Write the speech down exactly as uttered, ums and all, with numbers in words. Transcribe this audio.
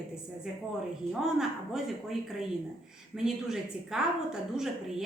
З якого регіона або з якої країни. Мені дуже цікаво та дуже приємно.